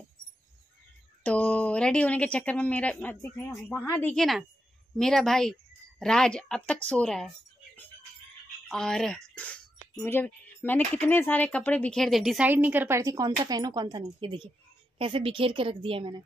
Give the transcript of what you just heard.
तो रेडी होने के चक्कर में मेरा देखिए वहाँ देखिए ना, मेरा भाई राज अब तक सो रहा है। और मैंने कितने सारे कपड़े बिखेर दिए, डिसाइड नहीं कर पा रही थी कौन सा पहनूं कौन सा नहीं। ये देखिए कैसे बिखेर के रख दिया मैंने।